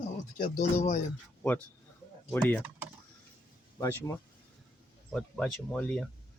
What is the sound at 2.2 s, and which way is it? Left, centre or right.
Speech, centre.